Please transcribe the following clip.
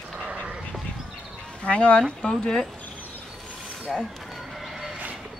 Hang on, hold it. Go.